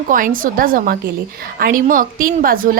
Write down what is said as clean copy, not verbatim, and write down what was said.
कॉईनसुद्धा जमा केले आणि मग तीन बाजूला.